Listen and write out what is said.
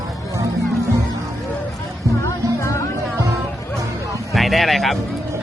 ไหนได้อะไรครับ